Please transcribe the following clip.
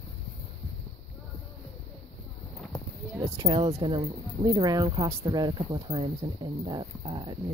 So this trail is going to lead around, cross the road a couple of times, and end up near